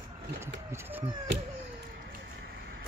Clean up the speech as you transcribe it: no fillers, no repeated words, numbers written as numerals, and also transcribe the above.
Видите,